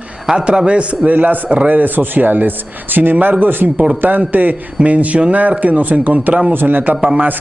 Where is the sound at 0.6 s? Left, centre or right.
Right.